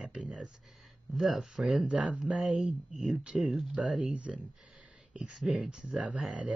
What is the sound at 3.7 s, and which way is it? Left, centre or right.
Speech, right.